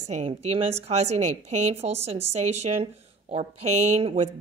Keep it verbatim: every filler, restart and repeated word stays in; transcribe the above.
Edema is causing a painful sensation or pain with